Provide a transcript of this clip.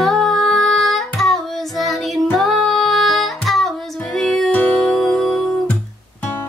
More hours, I need more hours with you.